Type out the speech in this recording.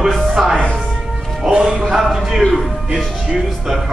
With science. All you have to do is choose the